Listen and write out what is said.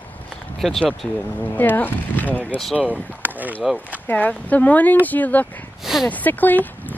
Catch up to you. And I'm like, yeah, I guess so. I was out. Yeah, the mornings you look kind of sickly.